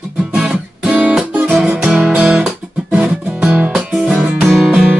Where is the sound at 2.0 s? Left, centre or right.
Right.